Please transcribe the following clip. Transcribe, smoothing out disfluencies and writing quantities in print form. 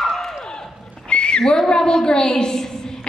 We're Rebel Grace.